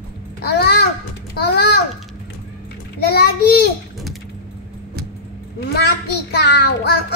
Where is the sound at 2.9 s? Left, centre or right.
Left.